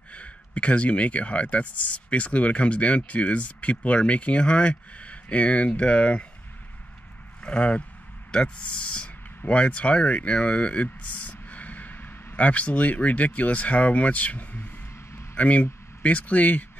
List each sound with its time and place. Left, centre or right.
0.1 s speech: left
7.4 s speech: left
12.4 s speech: left